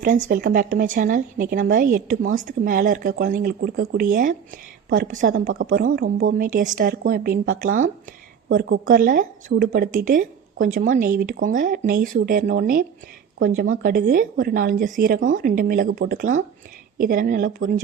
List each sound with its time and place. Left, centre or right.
0.3 s speech: right
8.9 s speech: right